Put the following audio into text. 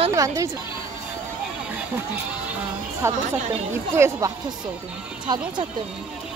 만들지. 아, 자동차 때문에 입구에서 막혔어, 우리는. 자동차 때문에.